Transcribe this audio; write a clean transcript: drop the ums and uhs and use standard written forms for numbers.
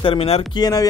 Determinar quién había